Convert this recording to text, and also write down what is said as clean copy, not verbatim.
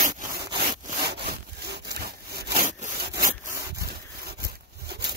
(no speech)